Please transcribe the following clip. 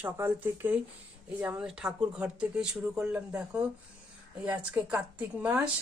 সকাল থেকেই এই যে আমাদের ঠাকুর ঘর থেকেই শুরু করলাম। দেখো এই আজকে কার্তিক মাস।